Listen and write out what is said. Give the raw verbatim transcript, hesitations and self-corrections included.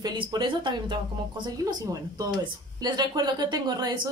Feliz por eso, también tengo como conseguirlos y bueno, todo eso. Les recuerdo que tengo redes sociales.